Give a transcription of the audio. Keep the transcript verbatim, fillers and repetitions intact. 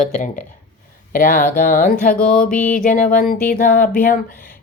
ഇരുപത്തിരണ്ട്. രാഗാന്ധഗോപീജനവന്ദിതാഭ്യാം.